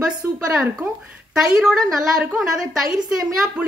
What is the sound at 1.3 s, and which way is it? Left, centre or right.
A woman's voice, centre.